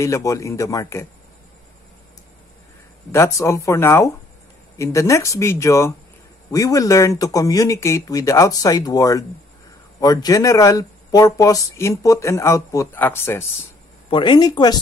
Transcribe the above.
Available in the market. That's all for now. In the next video, we will learn to communicate with the outside world or general purpose input and output access. For any questions,